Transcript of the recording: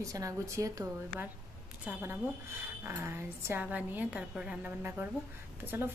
বিছানা গুছিয়ে তো এবার চা বানাবো, আর চা বানিয়ে তারপর রান্না বান্না করবো। তো চলো।